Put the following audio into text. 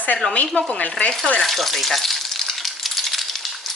Hacer lo mismo con el resto de las torrijas.